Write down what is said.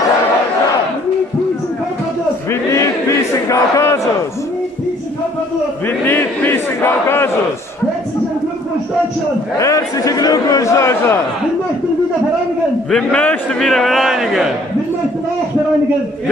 We need peace in Caucasus. We need peace in Caucasus. We need peace in Caucasus. We need peace in Caucasus. Herzlichen Glückwunsch, Deutschland. Herzlichen Glückwunsch, Deutschland. Wir möchten wieder vereinigen. Wir möchten wieder vereinigen. Wir möchten auch vereinigen.